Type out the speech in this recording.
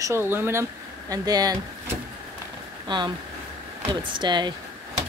Aluminum, and then it would stay.